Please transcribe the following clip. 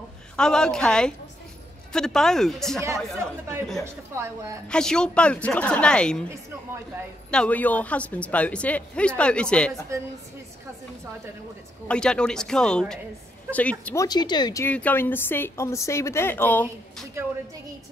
Oh, okay. For the boat? Yeah, sit on the boat, watch the fireworks. Has your boat got a name? It's not my boat. No, well, your husband's boat, is it? Whose boat is it? My husband's, his cousin's, I don't know what it's called. Oh, you don't know what it's called? So what do you do? Do you go in the sea, on the sea with it, or? We go on a dinghy to